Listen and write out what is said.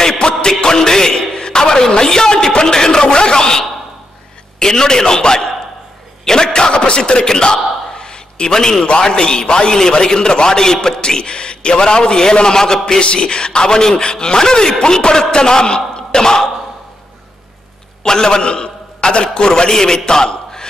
பொத்திக் கொண்டு அவரை நையாண்டி பண்ணுகின்ற உலகம் என்னுடைய நோம்பாளி எனக்காக பசித்திருக்கின்றான். இவனின் வாடை, வாயிலே வருகின்ற வாடையை பற்றி எவராவது ஏளனமாக பேசி அவனின் மனதை புண்படுத்த நாம் வல்லவன் அதற்கு ஒரு வழியை வைத்தான்.